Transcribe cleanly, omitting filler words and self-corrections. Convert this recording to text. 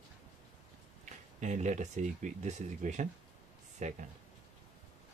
And let us say this is equation second.